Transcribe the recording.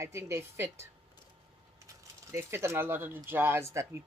I think they fit. They fit in a lot of the jars that we